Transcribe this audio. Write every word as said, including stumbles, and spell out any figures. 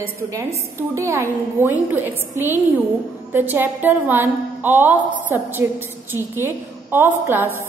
Students, today I am going to explain you the chapter one of subject G K of class.